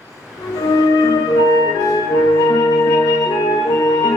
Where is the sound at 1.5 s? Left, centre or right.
Left.